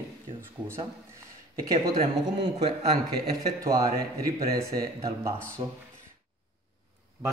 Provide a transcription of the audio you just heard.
Chiedo scusa, e che potremmo comunque anche effettuare riprese dal basso.